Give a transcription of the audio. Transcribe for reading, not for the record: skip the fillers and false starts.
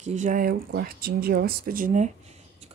Aqui já é o quartinho de hóspede, né?